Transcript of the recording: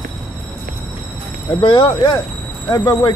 Everybody up? Yeah. Everybody wake.